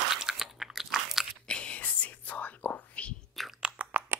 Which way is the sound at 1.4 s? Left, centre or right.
Centre.